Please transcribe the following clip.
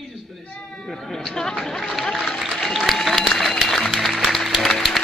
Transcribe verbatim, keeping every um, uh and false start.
For this song.